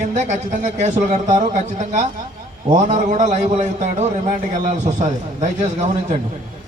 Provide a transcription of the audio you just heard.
కిందే ఖచ్చితంగా కేసులు కడతారు. ఖచ్చితంగా ఓనర్ కూడా లైబుల్ అవుతాడు, రిమాండ్కి వెళ్ళాల్సి వస్తుంది. దయచేసి గమనించండి.